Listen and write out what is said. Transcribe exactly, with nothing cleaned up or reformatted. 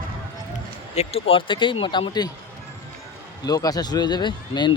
একটু পর থেকেই মোটামুটি লোক আসা শুরু হয়ে যাবে মেন।